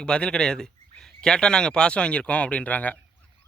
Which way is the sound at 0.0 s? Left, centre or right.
Left.